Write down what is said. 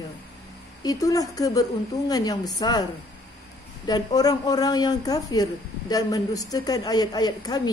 Itulah keberuntungan yang besar. Dan orang-orang yang kafir dan mendustakan ayat-ayat kami.